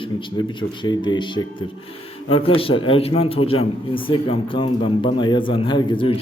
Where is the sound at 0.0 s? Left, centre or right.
Left.